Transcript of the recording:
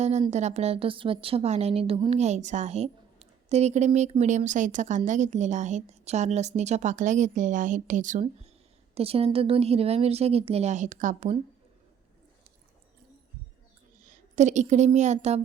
त्यानंतर आपल्याला तो स्वच्छ पाण्याने धुवून घ्यायचा आहे. तर इकडे मी एक मीडियम साईजचा कांदा घेतलेला आहे, 4 लसणीच्या पाकळ्या घेतलेल्या आहेत ठेचून, त्याच्यानंतर 2 हिरव्या मिरच्या घेतलेल्या आहेत कापून. तर इकडे मी आता